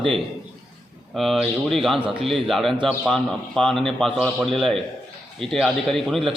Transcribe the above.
मध्ये एवढी घाण साचलेली, झाडांचा पान पान आणि पाचोळा पडलेला आहे. इथे अधिकारी कोणी लक्ष.